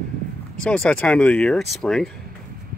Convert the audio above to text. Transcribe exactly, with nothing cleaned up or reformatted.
So it's that time of the year, it's spring.